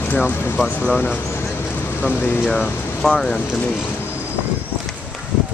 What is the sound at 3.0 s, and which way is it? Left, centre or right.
Speech, centre.